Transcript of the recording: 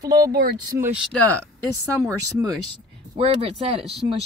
Floorboard smushed up. It's somewhere smushed. Wherever it's at, it's smushed.